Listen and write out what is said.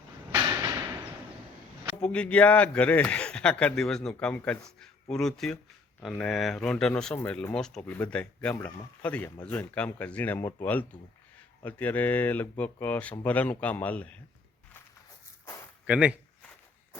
પૂગી ગયા ઘરે. આખા દિવસનું કામકાજ પૂરું થયું અને રોંઢાનો સમય એટલે મોસ્ટ ઓફલી બધાય ગામડામાં ફરિયામાં જોઈને કામકાજ ઝીણા મોટું હાલતું હોય. અત્યારે લગભગ સંભારાનું કામ હાલે કે નહીં?